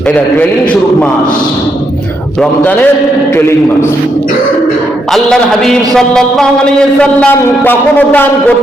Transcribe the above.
এটা ট্রেলিং স্বরূপ মাস, রমজানের ট্রেলিং মাস। আল্লাহর হাবিব সাল্লাল্লাহু আলাইহি সাল্লাম কখনো দান।